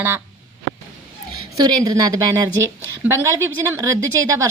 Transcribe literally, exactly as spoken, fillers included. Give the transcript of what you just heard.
സുരേന്ദ്രനാഥ് ബാനർജി. ബംഗാൾ വിഭജനം റദ്ദു ചെയ്ത.